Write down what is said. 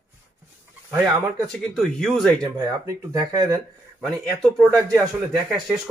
ভাই আমার কাছে কিন্তু হিউজ আইটেম ভাই, আপনি একটু দেখায় দেন, মানে এত প্রোডাক্ট যে আসলে দেখায় শেষ।